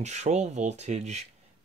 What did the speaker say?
Control voltage.